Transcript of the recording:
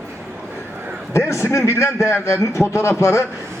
Dersim'in bilinen değerlerinin fotoğrafları.